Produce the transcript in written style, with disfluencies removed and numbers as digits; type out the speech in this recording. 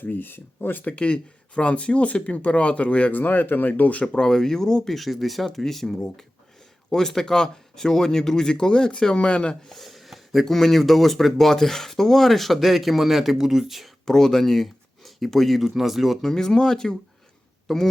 Ось такий Франц Йосип, імператор, ви як знаєте, найдовше правив в Європі 68 років. Ось така сьогодні, друзі, колекція в мене, яку мені вдалося придбати в товариша. Деякі монети будуть продані і поїдуть на зльот нумізматів. Тому